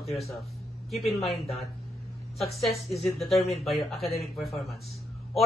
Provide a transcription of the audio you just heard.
To yourself. Keep in mind that success isn't determined by your academic performance.